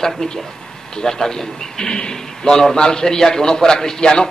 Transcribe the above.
Admitieron que ya está bien. Lo normal sería que uno fuera cristiano.